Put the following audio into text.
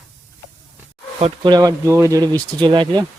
ফট করে আবার জোরে জোরে বৃষ্টি চলে আসলো।